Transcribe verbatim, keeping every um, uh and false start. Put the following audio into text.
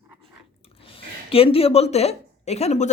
কেন্দ্রীয় বলতে এখানে বোঝা।